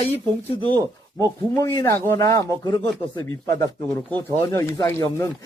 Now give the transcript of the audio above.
이 봉투도 뭐 구멍이 나거나 뭐 그런 것도 없어요. 밑바닥도 그렇고 전혀 이상이 없는.